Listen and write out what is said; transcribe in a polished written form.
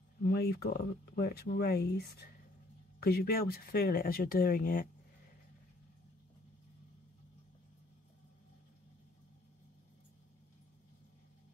And where you've got where it's raised, because you'll be able to feel it as you're doing it.